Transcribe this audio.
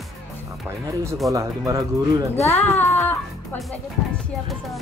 Ngapain hari ke sekolah? Dimarah guru nanti. Enggak. Makanya tak siap ke sekolah.